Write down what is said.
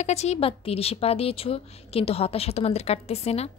কাছাকাছি বা 30-এ পা দিয়েছো, কিন্তু হতাশা তোমাদের কাটতেছে না।